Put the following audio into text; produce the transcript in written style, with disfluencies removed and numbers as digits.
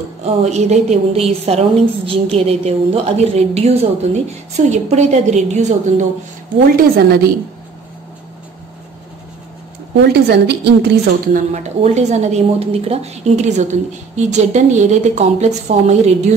ఏదైతే ఉందో, ఈ సరౌండింగ్స్ జింక్ ఏదైతే ఉందో అది రెడ్యూస్ అవుతుంది. సో ఎప్పుడైతే అది రెడ్యూస్ అవుతుందో వోల్టేజ్ అన్నది ఇంక్రీజ్ అవుతుంది అనమాట. వోల్టేజ్ అన్నది ఏమవుతుంది ఇక్కడ? ఇంక్రీజ్ అవుతుంది. ఈ జెడ్ఎన్ ఏదైతే కాంప్లెక్స్ ఫామ్ అయ్యి రెడ్యూస్